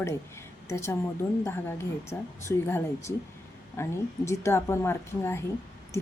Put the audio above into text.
आहे त्याच्यामधून धागा घ्यायचा, सुई घालायची आणि जिथं आपण मार्किंग आहे.